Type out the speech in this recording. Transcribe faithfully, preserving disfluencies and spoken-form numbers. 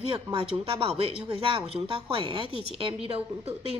Việc mà chúng ta bảo vệ cho cái da của chúng ta khỏe ấy, thì chị em đi đâu cũng tự tin.